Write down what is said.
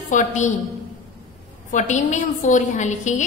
14। 14 में हम 4 यहाँ लिखेंगे।